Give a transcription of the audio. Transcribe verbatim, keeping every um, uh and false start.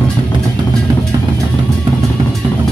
(no speech)